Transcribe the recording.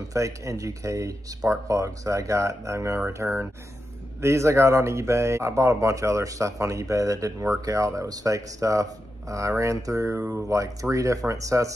Fake NGK spark plugs that I got that I'm going to return. These I got on eBay. I bought a bunch of other stuff on eBay that didn't work out. That was fake stuff. I ran through like 3 different sets.